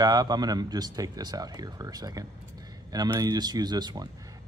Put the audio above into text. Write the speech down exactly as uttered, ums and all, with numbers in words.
Job. I'm gonna just take this out here for a second, and I'm gonna just use this one.